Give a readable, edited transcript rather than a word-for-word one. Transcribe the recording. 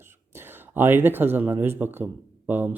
Ailede kazanılan öz bakım, bağımsızlık.